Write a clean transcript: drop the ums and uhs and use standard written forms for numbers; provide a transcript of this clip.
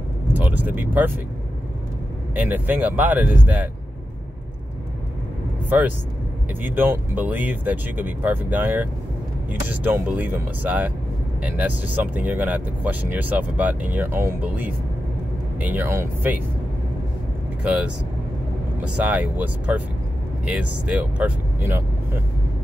Told us to be perfect. And the thing about it is that, first, if you don't believe that you could be perfect down here, you just don't believe in Messiah. And that's just something you're going to have to question yourself about in your own belief, in your own faith. Because Messiah was perfect, is still perfect, you know.